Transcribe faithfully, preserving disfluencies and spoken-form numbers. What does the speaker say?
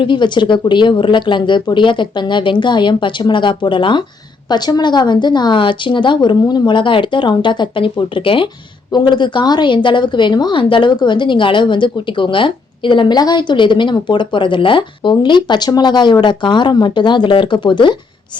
துருவி வச்சுருக்கக்கூடிய உருளைக்கிழங்கு, பொடியாக கட் பண்ண வெங்காயம், பச்சை மிளகா போடலாம். பச்சை மிளகா வந்து நான் சின்னதாக ஒரு மூணு மிளகா எடுத்து ரவுண்டாக கட் பண்ணி போட்டிருக்கேன். உங்களுக்கு காரம் எந்த அளவுக்கு வேணுமோ அந்த அளவுக்கு வந்து நீங்கள் அளவு வந்து கூட்டிக்கோங்க. இதில் மிளகாய்த்தூள் எதுவுமே நம்ம போட போகிறதில்ல. ஒன்லி பச்சை மிளகாயோட காரம் மட்டும் தான் இதில் இருக்க போது.